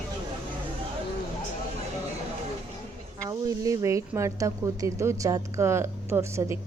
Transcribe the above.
ನಾವು ಇಲ್ಲಿ ವೆಯ್ಟ್ ಮಾಡ್ತಾ ಕೂತಿದ್ದು ಜಾತಕ ತೋರ್ಸೋದಿಕ್ಕೆ.